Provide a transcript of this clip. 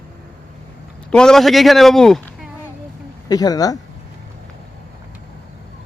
তোমাদের বাসা কি এখানে বাবু? এখানে না?